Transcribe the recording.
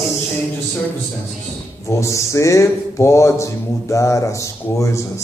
Can change the circumstances. Você pode mudar as coisas.